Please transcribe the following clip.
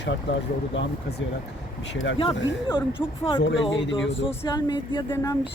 Şartlar zordu, daha mı kazıyarak bir şeyler Ya bilmiyorum, çok farklı elde oldu. ediliyordu. Sosyal medya denen bir